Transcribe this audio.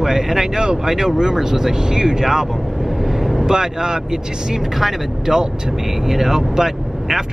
And I know Rumours was a huge album, but it just seemed kind of adult to me, you know. But after